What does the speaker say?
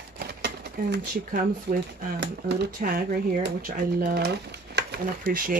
And she comes with a little tag right here, which I love and appreciate.